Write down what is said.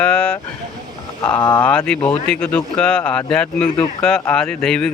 ಆದಿ ಭೌತಿಕ ದುಃಖ, ಆಧ್ಯಾತ್ಮಿಕ ದುಃಖ, ಆದಿ ದೈವಿಕ.